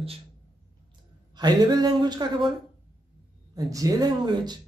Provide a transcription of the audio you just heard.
High level language কাকে বলে? যে ল্যাঙ্গুয়েজ।